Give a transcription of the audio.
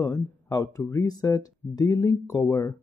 Learn how to reset D-Link Covr.